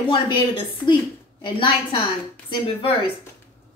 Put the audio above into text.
Want to be able to sleep at nighttime. It's in reverse.